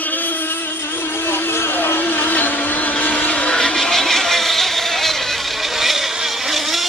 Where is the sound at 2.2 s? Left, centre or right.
Left.